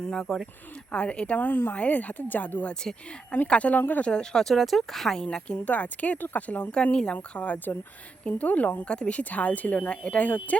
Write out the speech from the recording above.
রান্না করে। আর এটা আমার মায়ের হাতে জাদু আছে। আমি কাঁচা লঙ্কা সচরাচর খাই না, কিন্তু আজকে একটু কাঁচা লঙ্কা নিলাম খাওয়ার জন্য, কিন্তু লঙ্কাতে বেশি ঝাল ছিল না। এটাই হচ্ছে।